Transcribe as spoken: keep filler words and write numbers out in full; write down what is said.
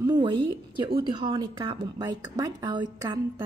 មួយជាឧទាហរណ៍នៃការបំបែកក្បាច់ឲ្យកាន់តែ